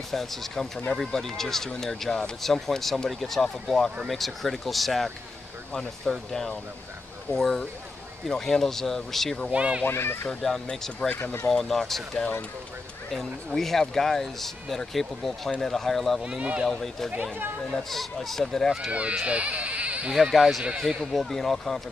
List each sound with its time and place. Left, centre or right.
0.1 s speech: centre
5.7 s speech: centre
9.5 s speech: right
9.8 s a child's voice: left
10.4 s speech: centre
13.6 s speech: centre
16.3 s speech: right
16.6 s speech: centre
18.9 s speech: right
20.1 s speech: centre